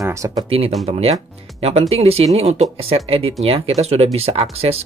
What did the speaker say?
Nah, seperti ini teman-teman ya. Yang penting di sini untuk set editnya kita sudah bisa akses.